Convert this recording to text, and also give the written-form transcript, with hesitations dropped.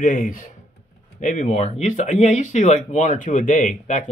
Days, maybe more. You used to see like one or two a day back